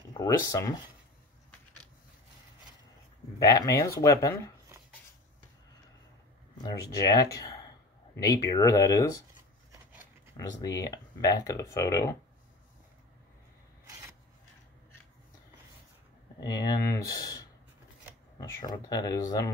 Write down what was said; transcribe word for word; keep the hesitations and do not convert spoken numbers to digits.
Grissom. Batman's weapon. There's Jack Napier, that is. There's the back of the photo. And I'm not sure what that is. That